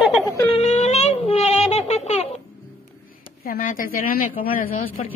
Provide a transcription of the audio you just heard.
La tercera me como los ojos porque.